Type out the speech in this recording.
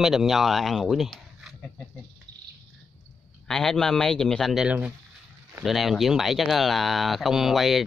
Mấy đùm nho là ăn ủi đi. Hái hết mấy chùm xanh đây luôn đi. Đường này mình chuyển bảy chắc là không quay.